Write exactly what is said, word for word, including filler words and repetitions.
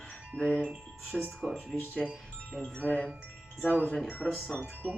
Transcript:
By wszystko oczywiście w założeniach rozsądku.